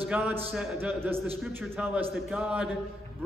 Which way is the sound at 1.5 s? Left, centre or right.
Centre.